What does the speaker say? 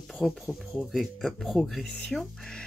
Propre progression.